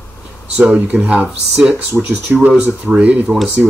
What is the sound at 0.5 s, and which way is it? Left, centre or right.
Speech, centre.